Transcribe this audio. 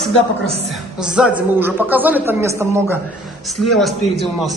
Всегда по красоте. Сзади мы уже показали, там места много. Слева, спереди у нас.